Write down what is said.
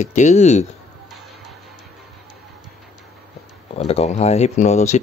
Chứ. Là còn hai Hypnosis.